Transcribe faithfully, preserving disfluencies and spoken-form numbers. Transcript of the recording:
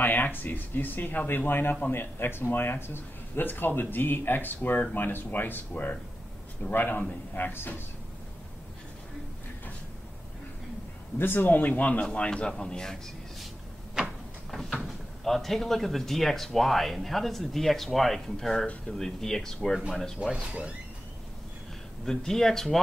Y axis. Do you see how they line up on the x and y axis? That's called the dx squared minus y squared. They're right on the axis. This is the only one that lines up on the axes. Uh, take a look at the D X Y, and how does the D X Y compare to the dx squared minus y squared? The D X Y